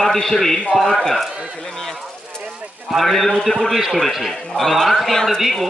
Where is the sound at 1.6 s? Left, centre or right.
Centre.